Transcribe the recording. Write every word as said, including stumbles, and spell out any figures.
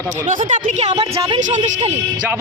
নওশাদ, আপনি কি আবার যাবেন সন্দেশখালী? যাব।